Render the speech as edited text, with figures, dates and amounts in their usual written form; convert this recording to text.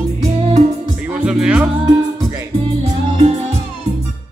You want something else? Okay.